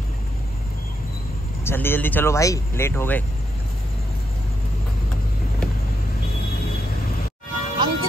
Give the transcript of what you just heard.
जल्दी जल्दी चलो भाई, लेट हो गए।